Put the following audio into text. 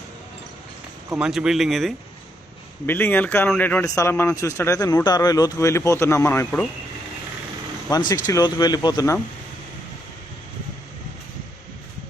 ఒక మంచి బిల్డింగ్ ఇది. బిల్డింగ్ వెనకాల ఉండేటువంటి స్థలం మనం చూసినట్టయితే 160 లోతుకు వెళ్ళిపోతున్నాం మనం ఇప్పుడు. 160 లోతుకు వెళ్ళిపోతున్నాం.